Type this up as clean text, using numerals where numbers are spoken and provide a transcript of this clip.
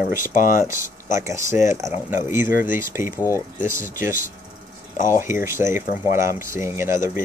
Response, like I said, I don't know either of these people. This is just all hearsay from what I'm seeing in other videos.